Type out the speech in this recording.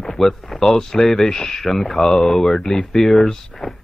with all slavish and cowardly fears.